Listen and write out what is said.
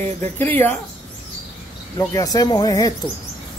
De cría, lo que hacemos es esto.